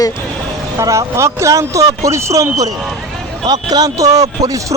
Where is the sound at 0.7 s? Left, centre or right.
Right.